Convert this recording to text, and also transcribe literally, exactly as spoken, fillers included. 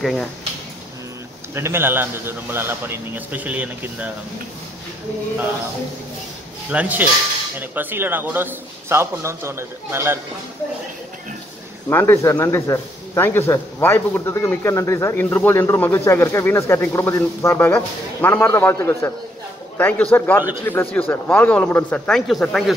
ஓகேங்க. ம், ரெண்டுமே நல்லா இருந்தது. ரொம்ப நல்லா பண்ணியிருந்தீங்க. எஸ்பெஷலி எனக்கு இந்த லஞ்சு, எனக்கு பசி இல்லைனா கூட சாப்பிட்ணுன்னு தோணுது. நல்லா இருக்கு. நன்றி சார், நன்றி sir, thank you sir. வாய்ப்பு கொடுத்ததுக்கு மிக்க நன்றி சார். இன்று போல் என்றும் மகிழ்ச்சியாக இருக்க வீனஸ் கேட்டரிங் குடும்பத்தின் சார்பாக மனமார்ந்த வாழ்த்துக்கள் sir. Thank you sir. God richly bless you sir. வாழ்க வளமுடன் sir. Thank you sir, thank you.